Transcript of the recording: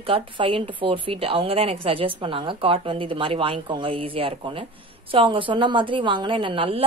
Cot 5 into 4 feet. அவங்க தான் எனக்கு சஜஸ்ட் பண்ணாங்க, காட் வந்து இது மாதிரி வாங்கிக்கோங்க, ஈஸியாக இருக்கும்னு. ஸோ அவங்க சொன்ன மாதிரி வாங்கினா என்ன நல்லா.